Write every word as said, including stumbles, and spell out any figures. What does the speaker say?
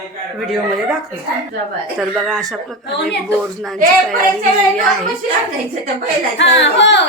व्हिडिओमध्ये दाखवते. तर बघा, अशा प्रकारे बोरनांची तयारी झालेली आहे. हो.